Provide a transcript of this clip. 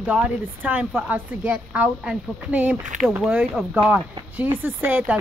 God, it is time for us to get out and proclaim the word of God. Jesus said that.